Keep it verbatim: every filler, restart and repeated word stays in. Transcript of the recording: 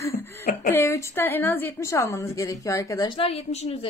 T üçten en az yetmiş almanız gerekiyor arkadaşlar. yetmişin üzerinde.